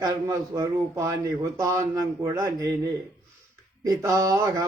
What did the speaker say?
కర్మ స్వరూపాన్ని హుతాన్నం కూడా నేనే. పితాహ.